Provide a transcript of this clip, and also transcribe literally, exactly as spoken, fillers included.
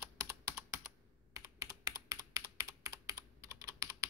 (no speech)